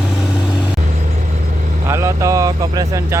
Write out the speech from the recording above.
હાલો તો કમ્પ્રેશન.